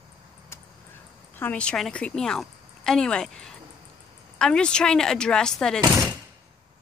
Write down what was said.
Hami's trying to creep me out. Anyway, I'm just trying to address that it's